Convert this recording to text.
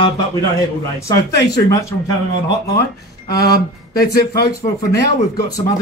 But we don't have all day. So thanks very much for coming on Hotline. That's it, folks, for now. We've got some other